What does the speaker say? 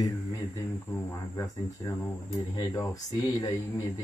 Me deu com a Graça tirando o dinheiro do auxílio, aí me.